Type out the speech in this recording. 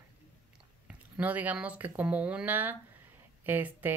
No digamos que como una,